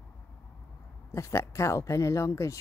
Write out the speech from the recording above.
Left that cat up any longer and she